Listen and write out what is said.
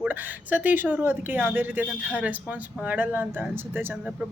ಕೂಡ ಸತೀಶ್ ಅವರು ಅದಕ್ಕೆ ಯಾವುದೇ ರೀತಿಯಾದಂತಹ ರೆಸ್ಪಾನ್ಸ್ ಮಾಡಲ್ಲ ಅಂತ ಅನಿಸುತ್ತೆ. ಚಂದ್ರಪ್ರಭಾ.